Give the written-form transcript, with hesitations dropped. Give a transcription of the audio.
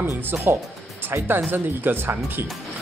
明之后才诞生的一个产品。